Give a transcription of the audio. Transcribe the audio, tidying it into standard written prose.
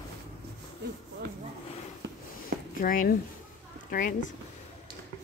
Drains.